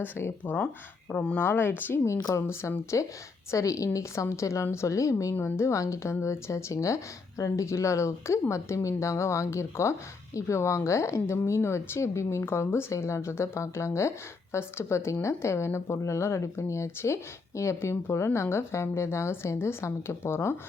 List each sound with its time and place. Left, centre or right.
0.0 s speech: left
1.1 s speech: centre
1.4 s speech: left
2.3 s speech: left
5.3 s speech: left